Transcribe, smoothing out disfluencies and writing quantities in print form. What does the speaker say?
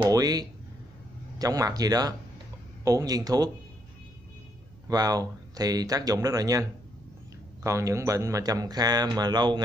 Mũi, chóng mặt gì đó, uống viên thuốc vào thì tác dụng rất là nhanh. Còn những bệnh mà trầm kha mà lâu.